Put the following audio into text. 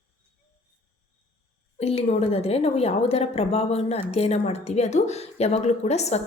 ಇಲ್ಲಿ ನೋಡೋದಾದರೆ ನಾವು ಯಾವುದರ ಪ್ರಭಾವವನ್ನು ಅಧ್ಯಯನ ಮಾಡ್ತೀವಿ, ಅದು ಯಾವಾಗಲೂ ಕೂಡ.